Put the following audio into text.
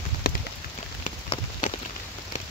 (no speech)